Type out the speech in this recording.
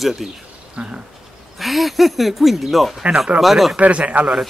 Quindi no. No, però per esempio, allora.